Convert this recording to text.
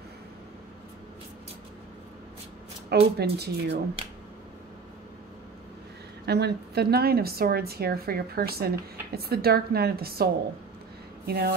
Open to you. And when the Nine of Swords here for your person, it's the dark night of the soul. You know,